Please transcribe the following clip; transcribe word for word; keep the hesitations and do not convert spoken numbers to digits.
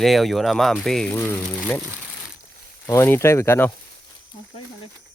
เร็วอยู่นะมาอำเภออืมเม็ด อ๋อนี่ใช้ไปกันเนาะ เอาไปมาเลย